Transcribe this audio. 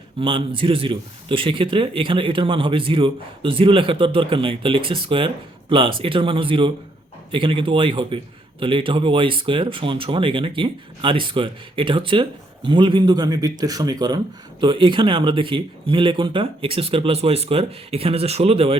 মান 0 0, তো সেক্ষেত্রে এখানে এটার মান হবে 0, তো 0 লেখার তো আর দরকার নাই। তাহলে x square plus এটার মানও 0, এখানে কিন্তু ওয়াই হবে, তাহলে এটা হবে ওয়াই স্কোয়ার সমান সমান এখানে কি আর স্কোয়ার। এটা হচ্ছে মূল বিন্দুগামী বৃত্তের সমীকরণ। তো এখানে আমরা দেখি মিলে কোনটা, x square plus y square, এখানে যে 16 দেওয়া।